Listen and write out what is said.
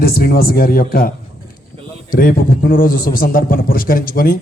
శ్రీనివాస్ గారి యొక్క రేపు పుట్టినరోజు శుభ సందర్భాన్ని పురస్కరించుకొని.